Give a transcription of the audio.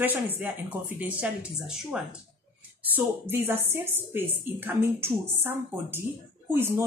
Is there and confidentiality is assured. So there's a safe space in coming to somebody who is not.